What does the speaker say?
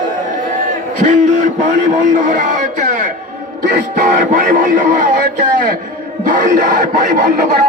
সিন্ধুর পানি বন্ধ করা হয়েছে, তিস্তার পানি বন্ধ করা হয়েছে, গঙ্গার পানি বন্ধ করা।